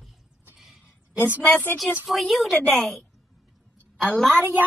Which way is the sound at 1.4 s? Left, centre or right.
Left.